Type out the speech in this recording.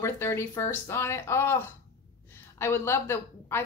31st on it. Oh, I would love the, I